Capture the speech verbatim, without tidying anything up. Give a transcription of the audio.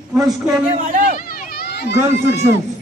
First call, girls section.